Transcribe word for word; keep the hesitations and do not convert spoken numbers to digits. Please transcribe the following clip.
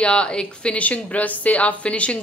या एक finishing brush से आप फिनिशिंग।